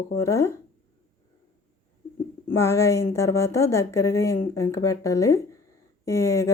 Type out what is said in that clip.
కూర బాగా అయిన తర్వాత దగ్గరగా ఇంకబెట్టాలి. ఈ.